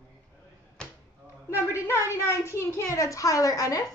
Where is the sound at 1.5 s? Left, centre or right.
Left.